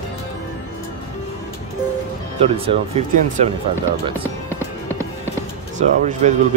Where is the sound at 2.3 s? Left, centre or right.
Right.